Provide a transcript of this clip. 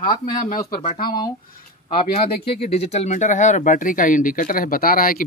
हाथ में है, मैं उस पर बैठा हुआ हूँ। आप यहाँ देखिए कि डिजिटल मीटर है और बैटरी का इंडिकेटर है, बता रहा है कि।